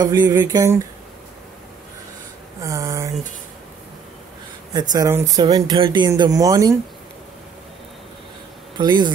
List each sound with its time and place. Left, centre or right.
0.0 s speech: centre
2.6 s a sound: centre
4.7 s speech: centre
8.7 s a man's voice: centre